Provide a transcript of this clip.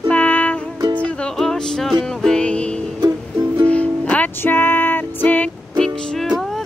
Back to the ocean wave. I try to take a picture of